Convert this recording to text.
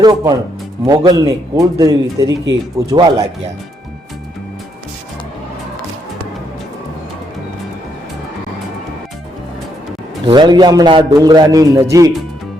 પણ મોગલને કુળદેવી તરીકે પૂજવા લાગ્યા. રળિયામણા ડુંગરાની નજીક.